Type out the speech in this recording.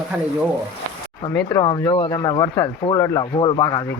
ખાલી જોવો. તો મિત્રો, આમ જોવો તમે, વરસાદ ફૂલ એટલે ફૂલ બાકા.